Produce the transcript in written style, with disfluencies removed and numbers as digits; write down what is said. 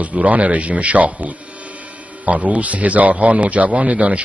مزدوران رژیم شاه بود. آن روز هزارها نوجوان دانش.